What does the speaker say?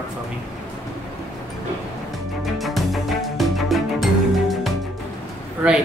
For me. Right.